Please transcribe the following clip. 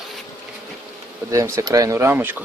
Подивимося крайню рамочку.